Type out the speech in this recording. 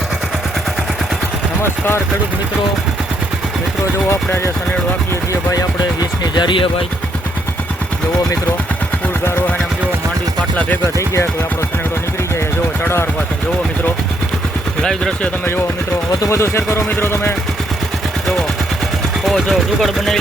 નમસ્કાર ખેડૂત મિત્રો. મિત્રો, જુઓ, આપણે આજે સનેડો હાકીએ છીએ ભાઈ, આપણે 20ની જારીએ ભાઈ. જુઓ મિત્રો, ફૂલ ગારો અને આમ જુઓ, માંડવી પાટલા ભેગા થઈ ગયા તો આપણો સનેડો નીકળી જાય. જુઓ, ચડાર પાછળ જુઓ મિત્રો, લાઈવ દ્રશ્ય તમે જુઓ મિત્રો. વધુ વધુ શેર કરો મિત્રો. તમે જુઓ, જો જુગાડ બનાવી.